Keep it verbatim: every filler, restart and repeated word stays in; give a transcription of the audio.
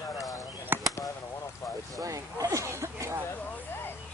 Good swing. Yeah.